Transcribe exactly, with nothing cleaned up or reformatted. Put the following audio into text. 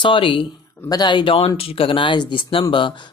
Sorry, but I don't recognize this number.